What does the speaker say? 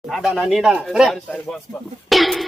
ನಾ ಡಾನ, ನೀ ಡಾನ. ಸರಿ. ಸರಿ ಬಾಸ್.